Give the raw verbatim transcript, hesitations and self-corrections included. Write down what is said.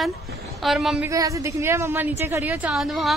और मम्मी को यहाँ से दिख नहीं रहा, मम्मा नीचे खड़ी है, चांद वहाँ।